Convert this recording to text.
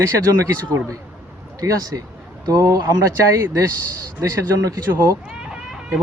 দেশের জন্য কিছু করবে, ঠিক আছে? তো আমরা চাই দেশের জন্য কিছু হোক।